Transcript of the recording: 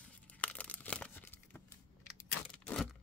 (no speech)